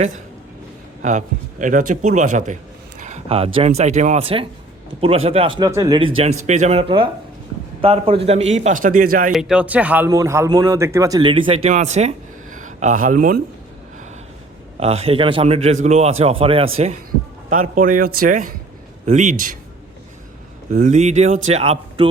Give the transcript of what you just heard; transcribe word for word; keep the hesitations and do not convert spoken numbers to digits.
হ্যাঁ, এটা হচ্ছে পূর্বাশাতে। হ্যাঁ, জেন্টস আইটেমও আছে। তো পূর্বাশাতে আসলে হচ্ছে লেডিস জেন্টস পেয়ে যাবেন আপনারা। তারপরে যদি আমি এই পাশটা দিয়ে যাই, এটা হচ্ছে হালমন। হালমনেও দেখতে পাচ্ছি লেডিস আইটেম আছে। আহ, হালমন, আহ, এখানে সামনে ড্রেসগুলো আছে, অফারে আছে। তারপরে হচ্ছে লিড। লিডে হচ্ছে আপ টু।